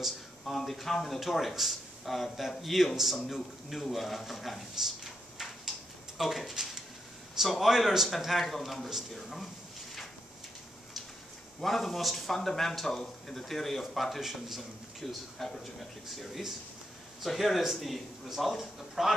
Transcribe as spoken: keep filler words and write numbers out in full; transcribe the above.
On the combinatorics uh, that yields some new, new uh, companions. Okay, so Euler's pentagonal numbers theorem, one of the most fundamental in the theory of partitions and Q hypergeometric series. So here is the result. The product.